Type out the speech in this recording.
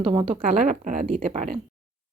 মতো কালার আপনারা দিতে পারেন।